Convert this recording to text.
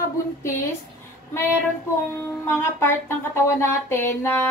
Buntis, mayroon pong mga part ng katawan natin na